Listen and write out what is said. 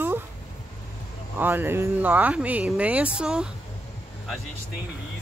Olha, enorme, imenso. A gente tem liso.